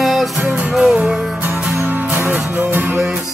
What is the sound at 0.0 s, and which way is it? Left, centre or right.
Music, centre.